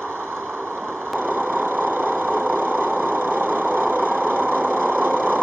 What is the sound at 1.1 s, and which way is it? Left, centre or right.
Vehicle, right.